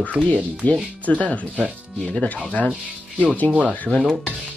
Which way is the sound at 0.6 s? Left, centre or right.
Left.